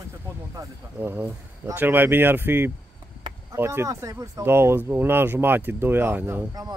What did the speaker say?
Se pot monta deja. Aha. Dar cel mai bine ar fi poate Cam asta e vârsta un an jumate, 2 ani. Da, cam.